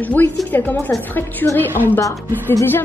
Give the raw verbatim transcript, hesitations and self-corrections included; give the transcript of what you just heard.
Je vois ici que ça commence à se fracturer en bas. Mais c'était déjà